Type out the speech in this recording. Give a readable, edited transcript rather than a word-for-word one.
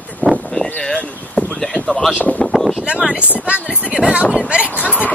ليه يا هانم؟ في كل حتة ب 10 و12. لا معلش بقى، أنا لسه جايباها أول امبارح ب5.